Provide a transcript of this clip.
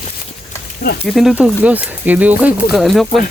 Kita to, guys. Kaya di ko kay kalihok pa.